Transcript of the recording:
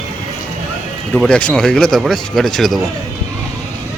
দুটো বাড়ি একসঙ্গে হয়ে গেলে তারপরে গাড়ি ছেড়ে দেবো।